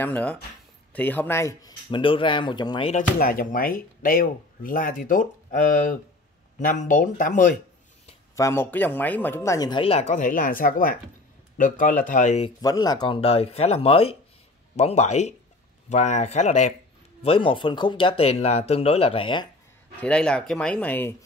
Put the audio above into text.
Năm nữa. Thì hôm nay mình đưa ra một dòng máy, đó chính là dòng máy Dell Latitude 5480. Và một cái dòng máy mà chúng ta nhìn thấy là có thể là sao các bạn, được coi là thời vẫn là còn đời khá là mới, bóng bẩy và khá là đẹp, với một phân khúc giá tiền là tương đối là rẻ. Thì đây là cái máy mà.